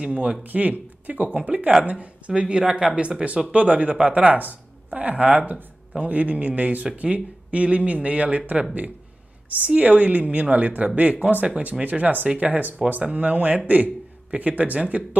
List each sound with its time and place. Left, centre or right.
0.0 s speech: right
0.4 s speech: right
3.5 s speech: right